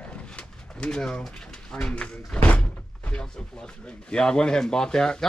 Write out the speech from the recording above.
You know, I ain't even. See, I'm so flustered. Yeah, I went ahead and bought that. That